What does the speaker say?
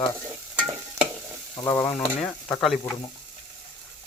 நல்லா வதங்கினோடனே தக்காளி போடணும்.